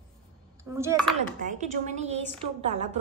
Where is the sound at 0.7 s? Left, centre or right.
Centre.